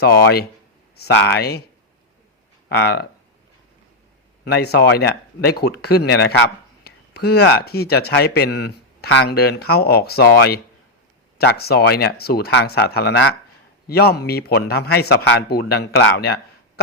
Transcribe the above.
ซอย สาย ในซอยเนี่ยได้ขุดขึ้นเนี่ยนะครับ เพื่อที่จะใช้เป็นทางเดินเข้าออกซอย จากซอยเนี่ยสู่ทางสาธารณะ ย่อมมีผลทำให้สะพานปูนดังกล่าวเนี่ย